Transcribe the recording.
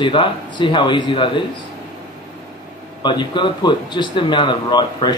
See that? See how easy that is? But you've got to put just the amount of right pressure.